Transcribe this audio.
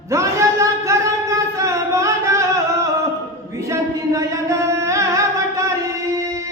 झालेला करंग समान विशांती नयन वटारी.